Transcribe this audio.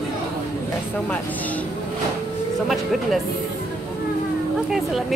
There's so much, so much goodness. Okay, so let me